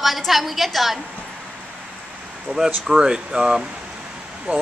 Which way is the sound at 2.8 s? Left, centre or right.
Centre.